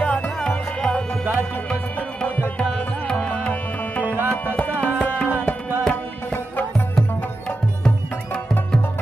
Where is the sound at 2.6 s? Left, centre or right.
Left.